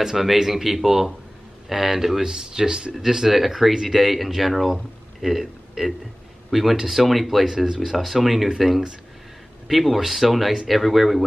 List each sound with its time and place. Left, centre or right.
0.0 s speech: centre
2.2 s a man's voice: centre
7.5 s speech: centre